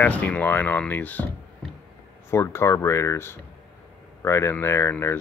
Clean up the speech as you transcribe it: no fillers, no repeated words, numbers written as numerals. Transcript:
Casting line on these Ford carburetors right in there, and there's